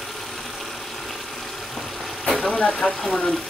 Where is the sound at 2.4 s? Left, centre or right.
Left.